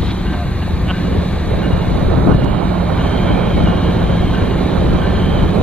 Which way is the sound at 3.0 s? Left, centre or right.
Centre.